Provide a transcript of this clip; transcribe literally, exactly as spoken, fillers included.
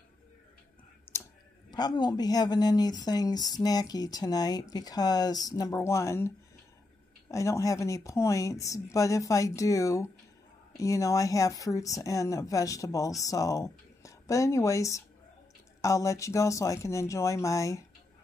Probably won't be having anything snacky tonight because, number one, I don't have any points, but if I do, you know, I have fruits and vegetables. So, but anyways, I'll let you go so I can enjoy my